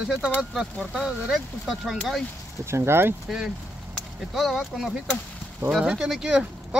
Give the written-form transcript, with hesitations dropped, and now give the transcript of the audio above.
Esta va transportada directo hasta Shanghái. ¿De Shanghái? Sí. Y toda va con hojita. Toda. Y así tiene que ir.